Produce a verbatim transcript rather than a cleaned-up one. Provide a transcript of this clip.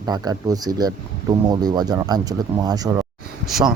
Dhaka two Sylhet two Moulvibazar আঞ্চলিক মহাসড়ক।